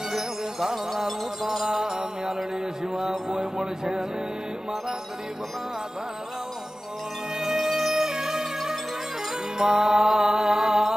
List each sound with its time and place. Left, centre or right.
0.1 s music: centre
3.2 s a sound: right
7.3 s music: centre
9.6 s music: right